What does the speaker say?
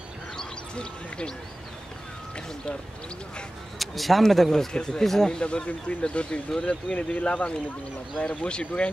সামনে তো ঘুরে পিছনে। তুই ইন্দা ধরবি, তুই নে দিবি লাভ, আমি নে দিব লাভ, বাইরে বসি ঢুকাই।